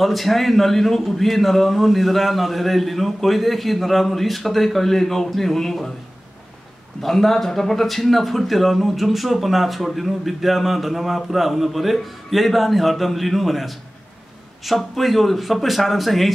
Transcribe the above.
अल्छ्याइ नलिनु, उभि नरहनु, निद्रा नधेरै लिनु, कोहीदेखि नराउनु, रिस कतै कहिले नउठ्ने हुनु अरे। धन्दा झटपट छिन्न फुर्ती रहनु, जुम्सोपना छोडिदिनु, विद्यामा धनमा पुरा हुन परे यही बानी हरदम लिनु भनेको छ। सबै यो सबै सारांश यहीँ।